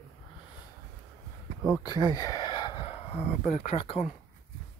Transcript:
Okay, I better crack on.